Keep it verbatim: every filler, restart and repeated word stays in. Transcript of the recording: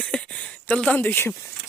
Kıldan döküm.